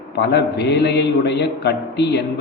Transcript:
பல வேலையையுடைய கட்டி.